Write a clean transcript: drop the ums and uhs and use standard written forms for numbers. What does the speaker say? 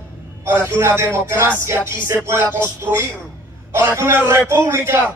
Para que una democracia aquí se pueda construir, para que una república.